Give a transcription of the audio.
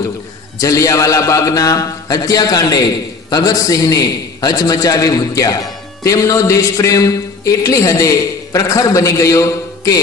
જલિયાવાલા બાગના હત્યાકાંડે ભગતસિંહને હચમચાવી મૂક્યા. તેમનો દેશપ્રેમ એટલી હદે પ્રખર બની ગયો કે